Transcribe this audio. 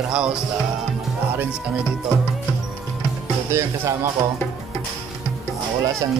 House. Mag-arrange kami dito. So, ito yung kasama ko. Wala siyang